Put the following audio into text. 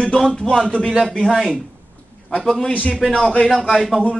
You don't want to be left behind. At huwag mo isipin na okay lang kahit mahulog.